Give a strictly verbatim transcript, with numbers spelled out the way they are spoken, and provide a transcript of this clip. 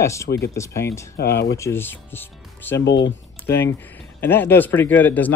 We get this paint, uh, which is just symbol thing, and that does pretty good. It does not.